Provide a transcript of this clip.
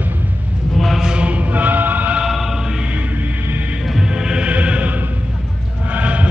What so proudly we hailed at